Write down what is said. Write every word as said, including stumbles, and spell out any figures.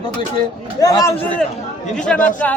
কত রেখে তিনশো দশ।